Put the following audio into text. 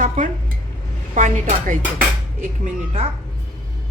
आपण पाणी टाकायचं. एक मिनिट हा.